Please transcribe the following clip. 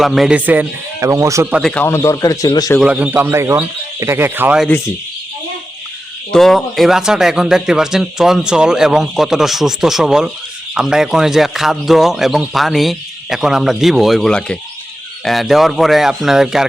Medicine এবং ওষুধপাতি খাওয়ানো দরকার ছিল, সেগুলো কিন্তু আমরা এখন এটাকে খাওয়াই দিছি। তো এই বাচ্চাটা এখন দেখতে পাচ্ছেন চঞ্চল এবং কতটা সুস্থ সবল। আমরা এখন এই যে খাদ্য এবং পানি এখন আমরা দিব এগুলাকে, দেওয়ার পরে আপনাদেরকে আর।